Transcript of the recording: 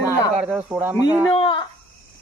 ನೀನು.